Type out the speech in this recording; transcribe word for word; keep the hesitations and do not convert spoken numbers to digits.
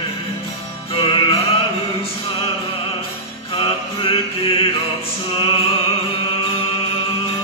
놀라운 사랑 갚을 길 없어.